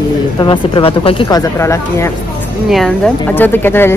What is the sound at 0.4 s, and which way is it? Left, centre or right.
A woman's voice, centre.